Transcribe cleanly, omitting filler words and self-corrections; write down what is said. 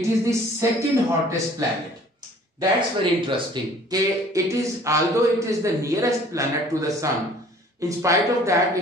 It is the second hottest planet. That's very interesting. It is, although it is the nearest planet to the sun, in spite of that,